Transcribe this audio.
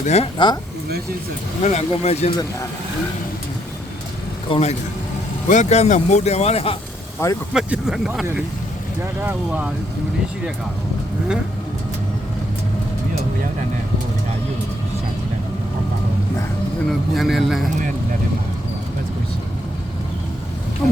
တယ်ဟာ Convention Center ငါလာ convention center ကောင်းလိုက်တာ Welcome the motel ပါလေဟာဘာ convention center ဟုတ်တယ်လေဒါကဟိုဟာယူနေရှိတဲ့ခါတော့ ဟမ် ပြီးတော့ဟိုရောက်တဲ့နဲ့ဟိုတခါကြီးကိုရှာကြည့်လိုက်တော့အောက်ပါတော့ နာကျွန်တော်ပြန်နေလမ်း ဘုံရဲ့လက်ထဲမှာဟို passport ရှိ။